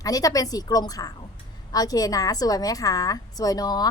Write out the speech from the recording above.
อันนี้จะเป็นสีกลมขาว โอเคนะ สวยไหมคะ สวยเนาะ